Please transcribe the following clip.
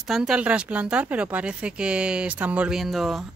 Bastante al trasplantar, pero parece que están volviendo.